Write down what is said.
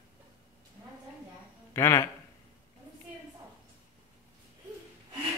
I'm not done, Dad. Bennett. Let him see it himself.